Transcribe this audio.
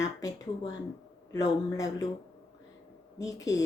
นับไม่ถ้วน ล้มแล้วลุก นี่คือ